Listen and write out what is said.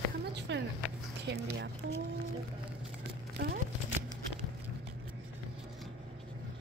How much for a candy apple? 5?